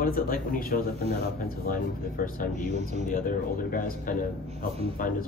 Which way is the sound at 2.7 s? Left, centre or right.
Right.